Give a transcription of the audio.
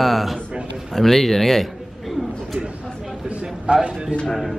I'm Malaysian, okay?